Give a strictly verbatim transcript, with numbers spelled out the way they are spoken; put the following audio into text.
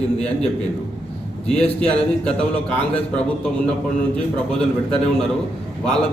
అని చెప్పిండ్రు. జిఎస్టీ అనేది గతంలో కాంగ్రెస్ ప్రభుత్వం ఉన్నప్పటి నుంచి ప్రపోజల్ పెడుతూనే ఉన్నారు. వాళ్ళ.